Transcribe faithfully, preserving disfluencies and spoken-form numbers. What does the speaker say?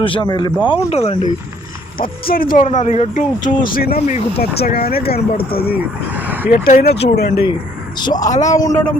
చూసాము వెళ్ళి, బాగుంటుందండి. పచ్చని తోరణాలు ఎటు చూసినా మీకు పచ్చగానే కనబడుతుంది, ఎటైనా చూడండి. సో అలా ఉండడం.